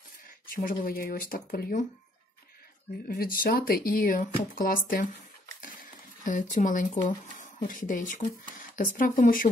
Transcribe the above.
Чи, можливо, я її ось так полью, віджати і обкласти цю маленьку орхідеєчку. Справа в тому, що